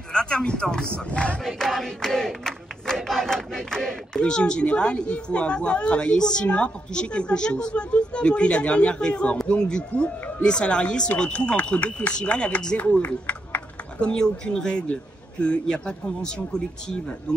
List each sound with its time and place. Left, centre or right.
0.1 s speech: centre
14.0 s a man's voice: centre